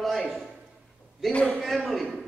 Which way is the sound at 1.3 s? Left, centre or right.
Left.